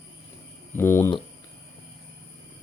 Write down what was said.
3.